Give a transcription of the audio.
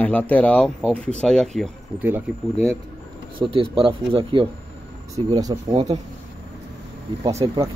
Lateral, para o fio sair aqui, ó. Botei ele aqui por dentro. Soltei esse parafuso aqui, ó. Segura essa ponta e passei por aqui.